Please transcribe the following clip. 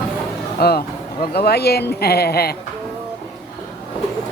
Oh, huwag awayin.